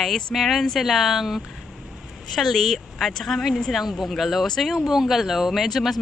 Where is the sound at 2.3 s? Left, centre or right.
Centre.